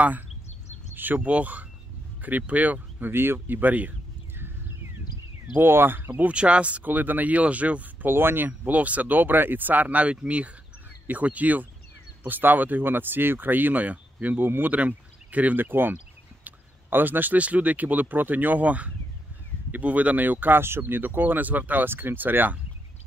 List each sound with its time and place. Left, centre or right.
0.9 s speech: right
3.1 s speech: right
5.5 s speech: right
6.2 s speech: right
6.9 s speech: right
8.1 s speech: right